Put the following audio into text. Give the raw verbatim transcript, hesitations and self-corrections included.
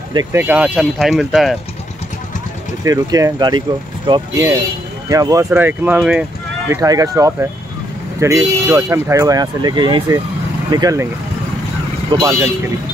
देखते हैं कहाँ अच्छा मिठाई मिलता है। इसलिए रुके हैं, गाड़ी को स्टॉप किए हैं। यहाँ बहुत सारा एकमा में मिठाई का शॉप है। चलिए जो अच्छा मिठाई होगा यहाँ से लेके यहीं से निकल लेंगे गोपालगंज के लिए।